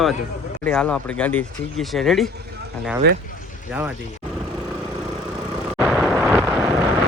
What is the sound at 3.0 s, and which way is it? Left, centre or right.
Speech, right.